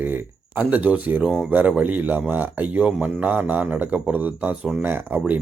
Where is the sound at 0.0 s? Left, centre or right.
Right.